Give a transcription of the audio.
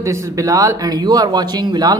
This is Bilal and you are watching Bilal.